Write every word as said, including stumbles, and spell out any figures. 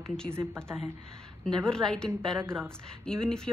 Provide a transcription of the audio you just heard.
चीज़ें पता हैं। Never write in paragraphs, even if.